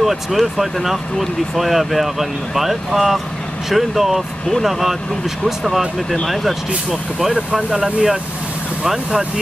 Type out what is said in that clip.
Uhr heute Nacht wurden die Feuerwehren Waldrach, Schöndorf, Bonerath, Ludwig-Gusterath mit dem Einsatzstichwort Gebäudebrand alarmiert. Gebrannt hat